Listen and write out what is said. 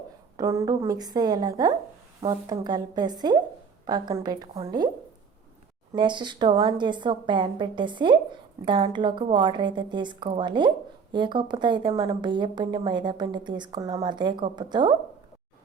రెండు మిక్స్ అయ్యేలాగా మొత్తం కలిపేసి పక్కన పెట్టుకోండి. Next stove on చేసి ఒక ప్యాన్ పెట్టేసి దాంట్లోకి వాటర్ అయితే తీసుకోవాలి. ఏ కప్పుతో అయితే మనం బియ్యం పిండి, మైదా పిండి తీసుకున్నామో అదే కప్పుతో.